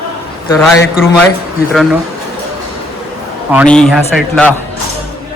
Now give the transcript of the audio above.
तर हा एक रूम आहे मित्रांनो आणि ह्या साईडला.